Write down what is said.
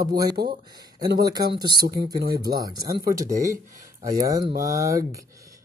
Mabuhay po and welcome to Suking Pinoy Vlogs. And for today, ayan, mag